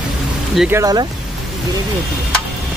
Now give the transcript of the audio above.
ये क्या डाला है? ग्रेवी होती है।